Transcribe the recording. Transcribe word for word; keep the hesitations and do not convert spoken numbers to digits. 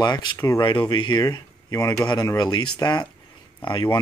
Black screw right over here. You wanna go ahead and release that. Uh, you want